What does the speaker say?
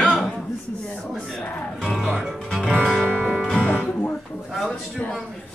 This is so sad. Let's do one.